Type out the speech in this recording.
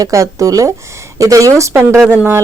ஏலக்காய் தூள். இதை யூஸ் பண்ணுறதுனால.